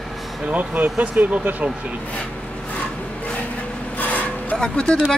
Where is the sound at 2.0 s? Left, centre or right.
Left.